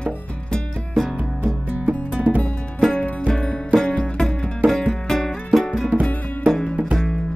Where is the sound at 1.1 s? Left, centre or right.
Right.